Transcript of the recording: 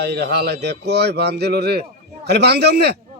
হালাই দেখ কই বান দিল রে, খালি বান দেম নে।